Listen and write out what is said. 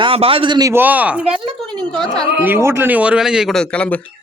நான் பாத்துக்கிறேன், நீ போ. நீ வெள்ளை துணி நீங்க துவைச்சா நீ வீட்டில் நீ ஒரு வேலையும் செய்யக்கூடாது, கிளம்பு.